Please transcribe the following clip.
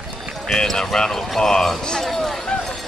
And a round of applause.